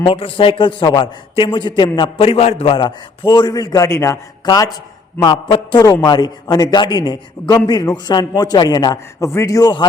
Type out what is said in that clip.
Motorcycle સવાર તેમજ તેમના પરિવાર દ્વારા ફોર વ્હીલ ગાડીના કાચમાં પથ્થરો મારી અને ગાડીને ગંભીર નુકસાન પહોંચાડ્યાના વિડીયો.